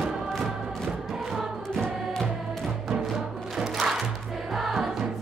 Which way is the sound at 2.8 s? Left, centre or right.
Centre.